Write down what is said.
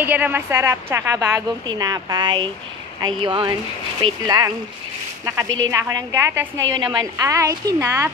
Bigyan na masarap tsaka bagong tinapay. Ayun. Wait lang. Nakabili na ako ng gatas. Ngayon naman ay tinapay.